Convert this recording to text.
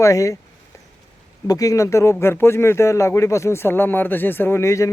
आहे. बुकिंगनंतर रोप घरपोच मिळतं. लागवडीपासून सल्ला, मार्गदर्शन, सर्व नियोजन.